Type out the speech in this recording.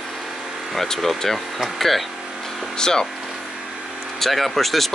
That's what I'll do. Okay, so I gotta push this